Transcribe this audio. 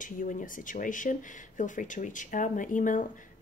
to you and your situation. Feel free to reach out. My email